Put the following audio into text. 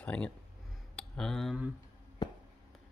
Playing it.